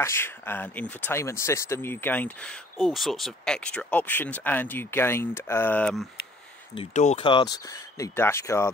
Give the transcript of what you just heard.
And infotainment system. You gained all sorts of extra options, and you gained new door cards, new dash cards.